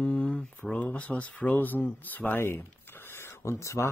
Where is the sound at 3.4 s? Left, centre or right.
Left.